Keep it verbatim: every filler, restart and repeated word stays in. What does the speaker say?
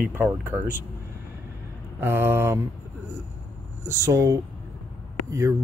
Powered cars. Um, so you